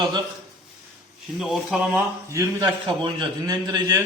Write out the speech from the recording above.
Şimdi ortalama 20 dakika boyunca dinlendireceğiz.